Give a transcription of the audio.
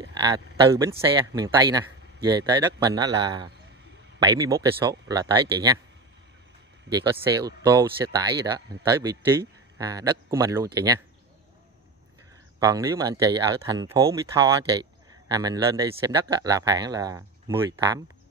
Từ bến xe miền Tây nè về tới đất mình đó là 71 cây số là tới chị nha. Vì có xe ô tô, xe tải gì đó mình tới vị trí đất của mình luôn chị nha. Còn nếu mà anh chị ở thành phố Mỹ Tho chị, mình lên đây xem đất á, là khoảng là 18.